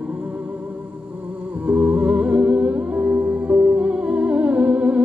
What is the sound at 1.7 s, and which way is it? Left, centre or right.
Music, right.